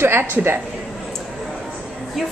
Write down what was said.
To add to that? You